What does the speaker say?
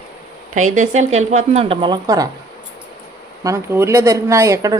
పై దేశాలకు వెళ్ళిపోతుందంట ములగకూర. మనకి ఊర్లో దొరికినా ఎక్కడ.